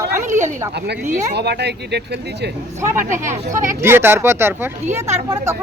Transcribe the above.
আমি নিয়ে নিলাম। আপনাকে কি সব আটায় কি ডেট ফেল দিয়েছে? সব আটা, হ্যাঁ, সব একই। দিয়ে তারপর দিয়ে তারপরে তখন।